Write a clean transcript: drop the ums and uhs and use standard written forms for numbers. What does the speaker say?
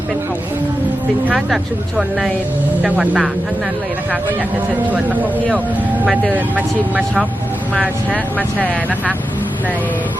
เป็นของสินค้าจากชุมชนในจังหวัดตากทั้งนั้นเลยนะคะ ก็อยากจะเชิญชวนนักท่องเที่ยวมาเดินมาชิมมาช็อปมาแชะมาแชร์นะคะ ใน